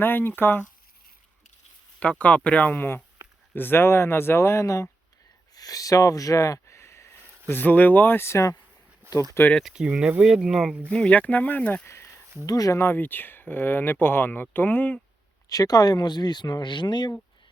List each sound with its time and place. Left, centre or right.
0.0 s speech: left
2.0 s speech: left
2.6 s speech: left
5.5 s speech: left
7.4 s speech: left
9.0 s a sound: right
9.6 s speech: centre
11.1 s speech: left
12.5 s speech: left
12.7 s speech: left
15.4 s speech: left
16.4 s speech: left